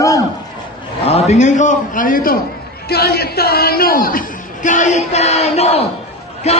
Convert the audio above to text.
Ah, tingnan ko, kaya ito. Cayetano! Cayetano!